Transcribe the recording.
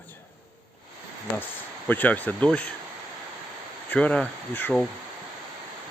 У нас почався дощ. Вчора йшов.